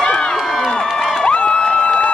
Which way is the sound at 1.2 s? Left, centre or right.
Left.